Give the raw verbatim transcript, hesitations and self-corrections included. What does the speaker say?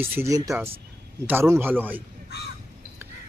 সিজিএনথাস দারুণ ভালো হয়।